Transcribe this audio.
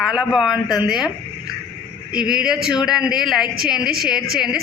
చాలా బాగుంటుంది. ఈ వీడియో చూడండి, లైక్ చేయండి, షేర్ చేయండి.